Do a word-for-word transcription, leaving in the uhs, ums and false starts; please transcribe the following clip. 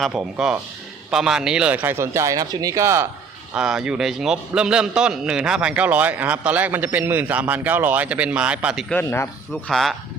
ครับผมก็ประมาณนี้เลยใครสนใจนะครับ ชุดนี้ก็อ่าอยู่ในงบเริ่มเริ่มต้น หมื่นห้าพันเก้าร้อยนะครับ ตอนแรกมันจะเป็น หมื่นสามพันเก้าร้อย จะเป็นไม้ particle นะครับ ลูกค้า